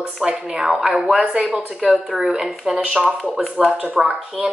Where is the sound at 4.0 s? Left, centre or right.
Right.